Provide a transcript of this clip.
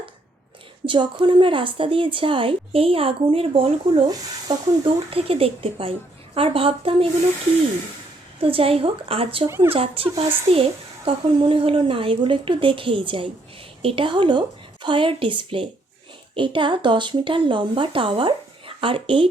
যখন আমরা রাস্তা দিয়ে যাই, এই আগুনের বলগুলো তখন দূর থেকে দেখতে পাই আর ভাবতাম এগুলো কী। তো যাই হোক, আজ যখন যাচ্ছি পাশ দিয়ে তখন মনে হলো না, এগুলো একটু দেখেই যাই। এটা হলো ফায়ার ডিসপ্লে। এটা 10 মিটার লম্বা টাওয়ার, আর এই